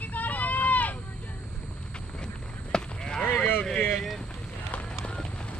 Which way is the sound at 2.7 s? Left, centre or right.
Centre.